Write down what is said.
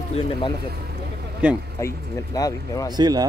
Estudió mi hermana, fíjate. ¿Quién? Ahí, la Abby, mi hermana. Sí, la